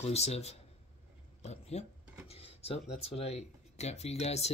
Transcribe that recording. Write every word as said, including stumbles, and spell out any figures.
Exclusive. But yeah, so that's what I got for you guys today.